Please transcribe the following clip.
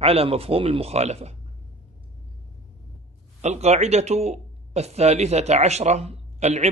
على مفهوم المخالفة. القاعدة الثالثة عشرة.